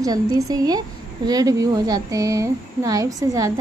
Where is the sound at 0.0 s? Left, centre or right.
Centre.